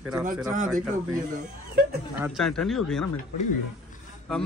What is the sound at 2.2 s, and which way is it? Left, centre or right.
Speech, centre.